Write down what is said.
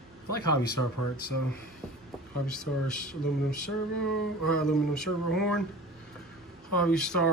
I like Hobbystar parts, so Hobbystar aluminum servo, or aluminum servo horn, Hobbystar